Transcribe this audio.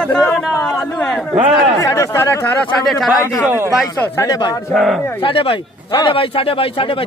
17.5, 18, 18.5, 2200, 22.5, 22.5, 22.5, 22.5।